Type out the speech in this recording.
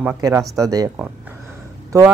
আমাকে রাস্তা দেয় এখন। তো।